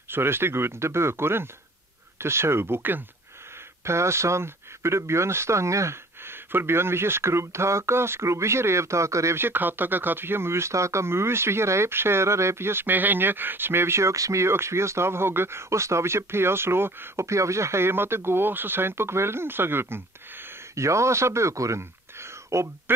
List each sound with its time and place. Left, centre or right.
0.1 s speech: right
20.7 s speech: right